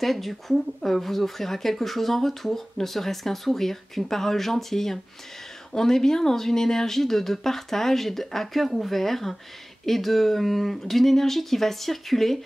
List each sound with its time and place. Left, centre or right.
0.0 s speech: centre